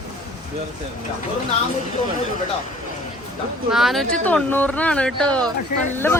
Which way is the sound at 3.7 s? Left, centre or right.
Centre.